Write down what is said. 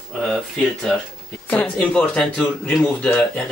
Filter. So it's important to remove the